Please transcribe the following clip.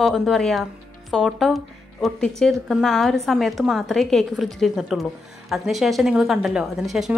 എന്താ പറയുക, ഫോട്ടോ ഒട്ടിച്ചെടുക്കുന്ന ആ ഒരു സമയത്ത് മാത്രമേ കേക്ക് ഫ്രിഡ്ജിൽ ഇരുന്നിട്ടുള്ളൂ. അതിനുശേഷം നിങ്ങൾ കണ്ടല്ലോ, അതിനുശേഷം.